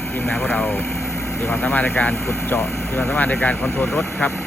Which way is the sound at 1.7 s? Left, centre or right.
Left.